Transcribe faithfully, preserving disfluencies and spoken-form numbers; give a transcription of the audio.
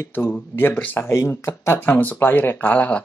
Itu dia bersaing ketat sama supplier ya, kalah lah.